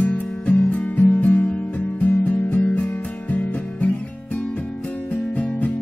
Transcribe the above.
(no speech)